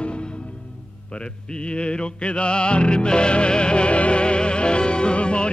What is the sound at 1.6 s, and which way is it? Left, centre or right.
Music, left.